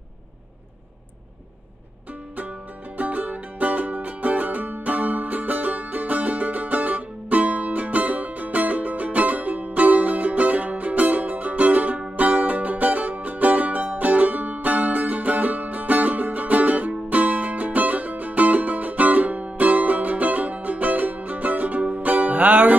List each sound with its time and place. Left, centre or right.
3.0 s music: right